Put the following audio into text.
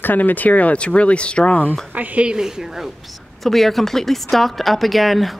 Kind of material. It's really strong. I hate making ropes. So we are completely stocked up again.